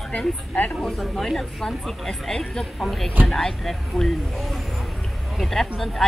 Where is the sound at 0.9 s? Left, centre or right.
Centre.